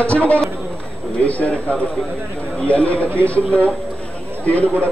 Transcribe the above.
వేశారు కాబట్టి ఈ అనేక కేసుల్లో స్టేలు కూడా.